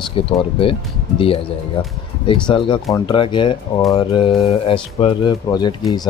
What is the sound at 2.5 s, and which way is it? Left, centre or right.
Speech, centre.